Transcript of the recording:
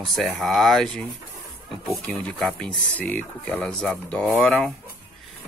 Serragem, um pouquinho de capim seco, que elas adoram.